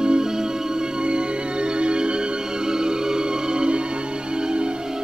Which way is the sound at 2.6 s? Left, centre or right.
Centre.